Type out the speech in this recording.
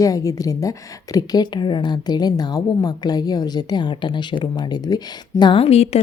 ಆಗಿದ್ದರಿಂದ ಕ್ರಿಕೆಟ್ ಆಡೋಣ ಅಂತೇಳಿ ನಾವು ಮಕ್ಕಳಾಗಿ ಅವ್ರ ಜೊತೆ ಆಟನ ಶುರು ಮಾಡಿದ್ವಿ. ನಾವು ಈ ಥರ.